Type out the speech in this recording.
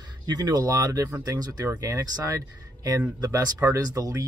You can do a lot of different things with the organic side, and the best part is the